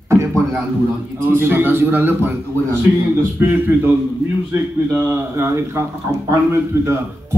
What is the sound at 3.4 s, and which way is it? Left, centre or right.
Speech, right.